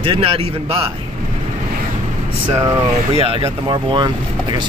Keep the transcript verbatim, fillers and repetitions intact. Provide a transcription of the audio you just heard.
Did not even buy. So, but yeah, I got the marble one. Like I said,